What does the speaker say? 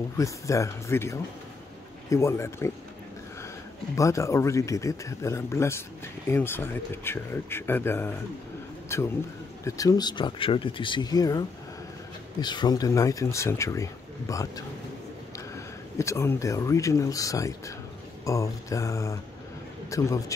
With the video. He won't let me. But I already did it, that I blessed inside the church, the tomb. The tomb structure that you see here is from the 19th century, but it's on the original site of the tomb of